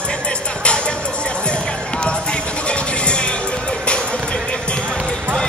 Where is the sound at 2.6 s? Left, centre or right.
Left.